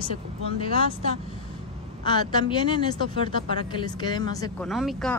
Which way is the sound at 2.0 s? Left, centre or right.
Centre.